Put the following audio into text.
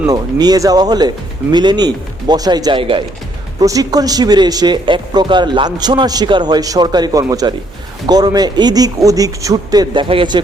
নিয়ে যাওয়া হলে মিলেনি বসাই জায়গায়। প্রশিক্ষণ শিবিরে এসে এক প্রকার লাঞ্ছনার শিকার হয় সরকারি কর্মচারী। গরমে এদিক ওদিক ছুটতে দেখা গেছে।